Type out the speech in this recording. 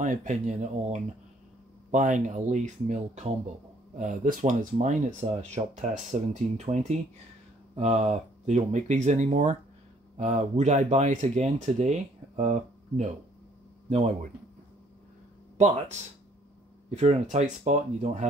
My opinion on buying a lathe mill combo. This one is mine. It's a Shoptask 1720. They don't make these anymore. Would I buy it again today? No. No, I wouldn't. But if you're in a tight spot and you don't have